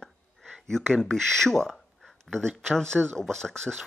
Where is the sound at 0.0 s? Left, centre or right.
Centre.